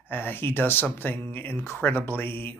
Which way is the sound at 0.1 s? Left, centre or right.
Left.